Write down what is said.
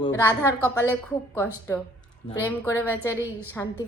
রাধার কপালে খুব কষ্ট, প্রেম করে বেচারি শান্তি।